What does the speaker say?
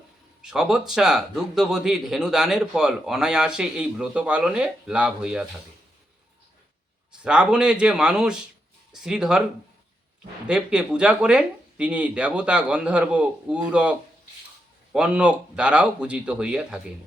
সবৎসা দুগ্ধবধী ধেনুদানের ফল অনায়াসে এই ব্রত পালনে লাভ হইয়া থাকে। শ্রাবণে যে মানুষ শ্রীধর দেবকে পূজা করেন, তিনি দেবতা, গন্ধর্ব, উরক, পন্নক দ্বারাও পূজিত হইয়া থাকেন।